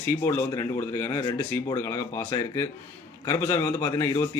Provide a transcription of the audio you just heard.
C போர்டில் வந்து 2 கொடுத்துருக்காங்க. 2 சி போர்டுக்கு அழகாக பாஸ் ஆயிருக்கு. கருப்பசாமி வந்து பார்த்தீங்கன்னா 27.